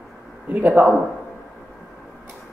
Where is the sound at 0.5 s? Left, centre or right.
Right.